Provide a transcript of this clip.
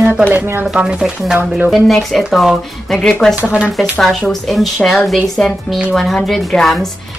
Na to, let me know in the comment section down below. Then next, ito, nag-request ako ng pistachios in shell. They sent me 100 grams.